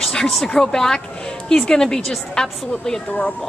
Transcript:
Starts to grow back, he's going to be just absolutely adorable.